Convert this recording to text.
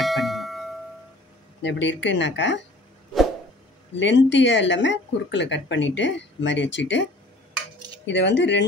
Cut பண்ணிக்கணும். இப்படி இருக்குன்னாக்கா லென்த்தியாக இல்லாமல் குறுக்கில் கட் பண்ணிவிட்டு இது மாதிரி வச்சுட்டு இதை வந்து